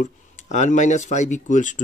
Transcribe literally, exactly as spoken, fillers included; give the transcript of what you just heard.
R minus five equals to.